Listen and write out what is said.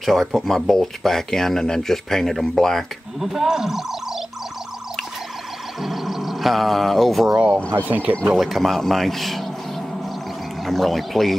So I put my bolts back in and then just painted them black. Overall, I think it really come out nice. I'm really pleased.